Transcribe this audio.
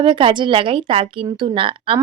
কাজে লাগাই তা কিন্তু না।